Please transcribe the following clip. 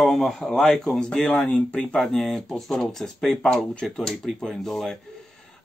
Lajkom, zdieľaním, prípadne podporou cez PayPal účet, ktorý pripojím dole.